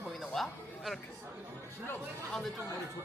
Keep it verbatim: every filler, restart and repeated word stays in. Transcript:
보이는 거야? 이렇게. 아, 근데 좀.